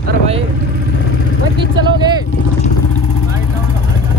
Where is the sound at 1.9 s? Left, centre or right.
Centre.